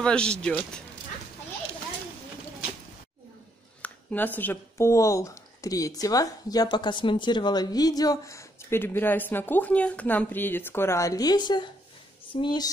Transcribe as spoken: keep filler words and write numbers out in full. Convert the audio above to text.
Вас ждет. У нас уже пол третьего. Я пока смонтировала видео. Теперь убираюсь на кухне. К нам приедет скоро Олеся с Мишей.